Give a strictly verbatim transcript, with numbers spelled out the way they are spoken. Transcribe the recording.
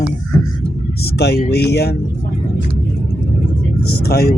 Skyway yan. Skyway.